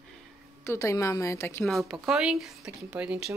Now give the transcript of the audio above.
Tutaj mamy taki mały pokoik z takim pojedynczym